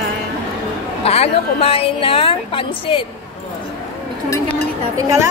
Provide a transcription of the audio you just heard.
Paano kumain ng pansit? Picturean ka man kita. Teka lang.